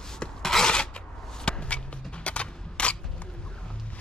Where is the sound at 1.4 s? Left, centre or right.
Left.